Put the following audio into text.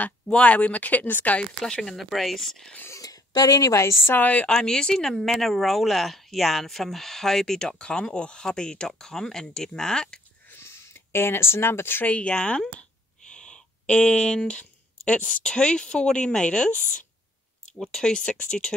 Wire where my curtains go fluttering in the breeze. But anyway, so I'm using the Manorola yarn from Hobbii.com or Hobbii.com in Denmark. And it's a number 3 yarn. And it's 240 meters or 262